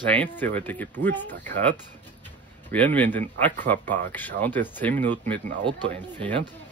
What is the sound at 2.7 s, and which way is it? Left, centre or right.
Speech, centre.